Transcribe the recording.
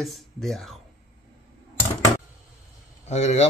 De ajo. Agregamos.